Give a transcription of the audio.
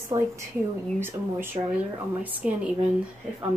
I like to use a moisturizer on my skin even if I'm